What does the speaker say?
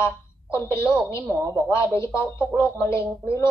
คนเป็นโรคนี่หมอบอกว่าโดยเฉพาะพวกโรคมะเร็งหรือโร